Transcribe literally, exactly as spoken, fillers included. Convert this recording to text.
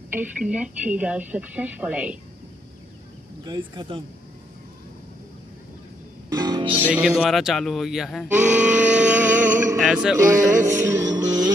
Is connected successfully. Guys खत्म। देखिए दोबारा चालू हो गया है। ऐसे उल्टा।